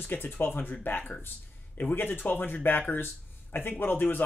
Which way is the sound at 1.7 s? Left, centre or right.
Left.